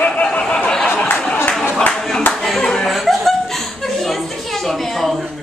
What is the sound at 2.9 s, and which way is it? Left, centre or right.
Chuckle, centre.